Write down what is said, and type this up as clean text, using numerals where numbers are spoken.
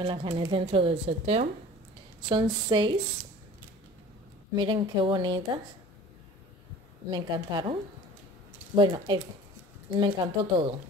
Las gané dentro del sorteo. Son 6. Miren qué bonitas. Me encantaron. Bueno, me encantó todo.